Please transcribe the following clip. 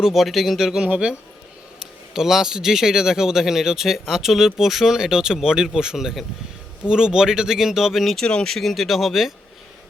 পুরো বডিটা কিন্তু এরকম হবে। তো লাস্ট যে শাড়িটা দেখাবো দেখেন, এটা হচ্ছে আঁচলের পোর্শন, এটা হচ্ছে বডির পোর্শন। দেখেন পুরো বডিটাতে কিন্তু হবে, নিচের অংশে কিন্তু এটা হবে।